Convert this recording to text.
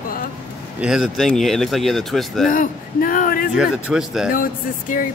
It has a thing. It looks like you have to twist that. No, no, it isn't. You have to twist that. No, it's the scary.